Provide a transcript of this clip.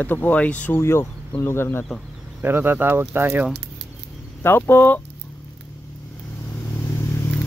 Ito po ay Suyo, itong lugar na to. Pero tatawag tayo. Tao po!